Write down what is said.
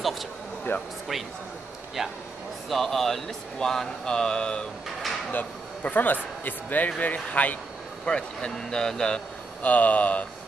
Soft screen. Yeah. So this one, the performance is very, very high quality, and the